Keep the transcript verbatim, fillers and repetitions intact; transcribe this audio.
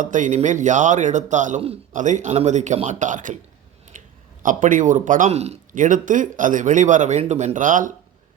இனிமேல் யார் எடுத்தாலும் அதை அனுமதிக்க மாட்டார்கள். அப்படி ஒரு படம் எடுத்து அது வெளிவர வேண்டும் என்றால்.